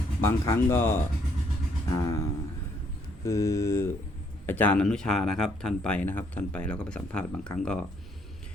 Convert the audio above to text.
บางครั้งก็ คืออาจารย์อนุชานะครับ ท่านไปนะครับ ท่านไปเราก็ไปสัมภาษณ์บางครั้งก็